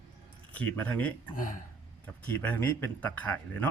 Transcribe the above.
ขีดมาทางนี้ กับขีดมาทางนี้เป็นตะข่ายเลยเนาะ